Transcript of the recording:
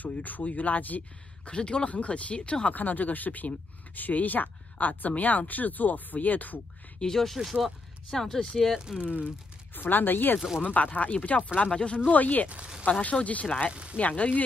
属于厨余垃圾，可是丢了很可惜。正好看到这个视频，学一下啊，怎么样制作腐叶土？也就是说，像这些腐烂的叶子，我们把它也不叫腐烂吧，就是落叶，把它收集起来，2个月。